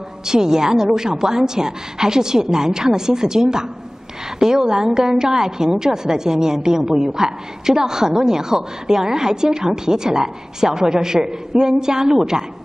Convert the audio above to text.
去延安的路上不安全，还是去南昌的新四军吧。李又兰跟张爱萍这次的见面并不愉快，直到很多年后，两人还经常提起来，笑说这是冤家路窄。